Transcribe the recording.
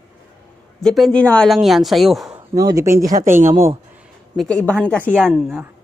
Depende na nga lang yan sa'yo, no? Depende sa tenga mo. May kaibahan kasi yan, no?